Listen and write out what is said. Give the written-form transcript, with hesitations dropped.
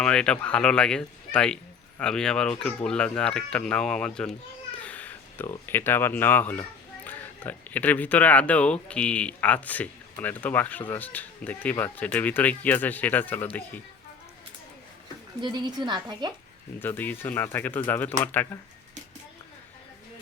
আমার এটা ভালো লাগে, তাই আমি আবার ওকে বললাম যে আরেকটা নাও আমার জন্য। তো এটা আবার নেওয়া হলো। তা এটার ভিতরে আদৌ কি আছে, মানে এটা তো বাক্স জাস্ট দেখতেই পাচ্ছ, এটার ভিতরে কি আছে সেটা চলো দেখি। যদি কিছু না থাকে? যদি কিছু না থাকে তো যাবে তোমার টাকা।